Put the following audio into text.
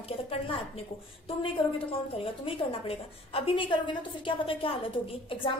किया था, करना है अपने को। तुम नहीं करोगे तो कौन करेगा, तुम्हें ही करना पड़ेगा। अभी नहीं करोगे ना तो फिर क्या पता क्या हालत होगी एग्जाम।